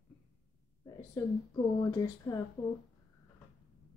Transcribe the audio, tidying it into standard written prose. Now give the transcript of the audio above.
But it's a gorgeous purple.